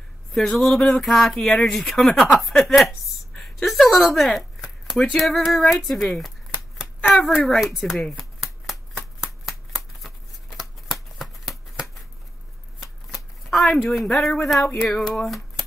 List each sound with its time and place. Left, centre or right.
0.3 s a woman's voice: centre
4.6 s a sound: centre
5.2 s speech: centre
8.2 s shuffling cards: centre
12.8 s shuffling cards: centre
13.8 s speech: centre
15.2 s a sound: centre